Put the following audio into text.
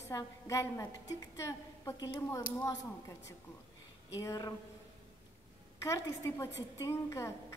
Galime aptikti pakilimo ir nuosmukio ciklų. Ir kartais taip atsitinka,